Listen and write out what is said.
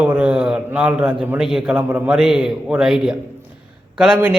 ஒரு 4:30 5 மணிக்கு கிளம்புற மாதிரி ஒரு ஐடியா. கிளம்பி.